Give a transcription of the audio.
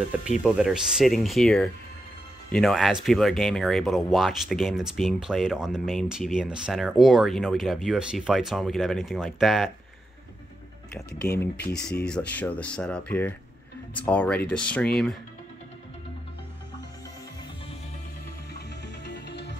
That the people that are sitting here, you know, as people are gaming, are able to watch the game that's being played on the main TV in the center. Or, you know, we could have UFC fights on, we could have anything like that. Got the gaming PCs. Let's show the setup here. It's all ready to stream.